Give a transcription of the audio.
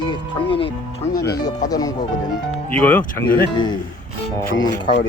이게 작년에 이거 받아놓은 거거든. 이거요? 작년에? 예, 예. 작년 가을에.